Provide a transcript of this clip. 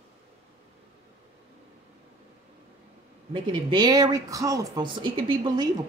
Making it very colorful so it can be believable.